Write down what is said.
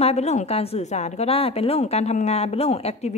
เป็นเรื่องของการสื่อสารก็ได้ เป็นเรื่องของการทำงาน เป็นเรื่องของ activity.